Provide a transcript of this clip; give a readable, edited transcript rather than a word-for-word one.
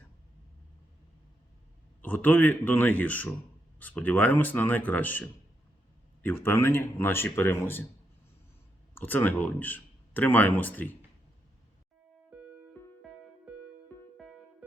Готові до найгіршого. Сподіваємось на найкраще. І впевнені в нашій перемозі. Оце найголовніше. Тримаємо стрій.